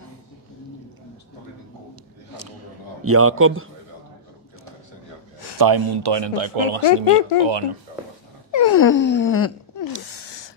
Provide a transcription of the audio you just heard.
Jakob. Tai mun toinen tai kolmas nimi on.